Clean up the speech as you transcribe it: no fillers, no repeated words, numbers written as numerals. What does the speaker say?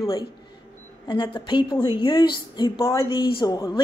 And that the people who buy these or